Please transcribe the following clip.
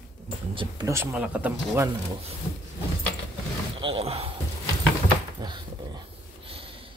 Jeblos malah ketempuan.